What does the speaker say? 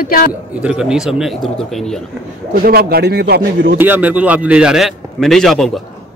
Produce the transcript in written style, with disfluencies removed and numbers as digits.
क्या इधर करनी है सबने, इधर उधर कहीं नहीं जाना। तो जब आप गाड़ी में गए तो आपने विरोध किया, मेरे को तो आप ले जा रहे हैं, मैं नहीं जा पाऊंगा।